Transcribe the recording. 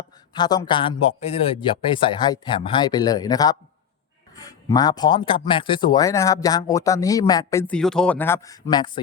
ถ้าต้องการบอกเป้ได้เลยเดี๋ยวเป้ใส่ให้แถมให้ไปเลยนะครับ มาพร้อมกับแม็กสวยๆนะครับยางโอตานิแม็กเป็นสี two-tone นะครับแม็กสี